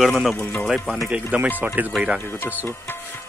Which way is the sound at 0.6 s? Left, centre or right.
Centre.